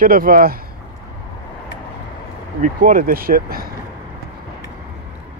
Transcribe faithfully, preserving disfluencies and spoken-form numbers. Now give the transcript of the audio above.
Should have uh, recorded this shit.